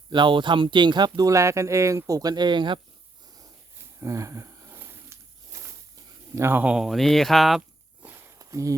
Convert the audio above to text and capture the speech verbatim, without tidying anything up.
เราทำจริงครับ ดูแลกันเองปลูกกันเองครับ อ่า อ๋อนี่ครับ นี่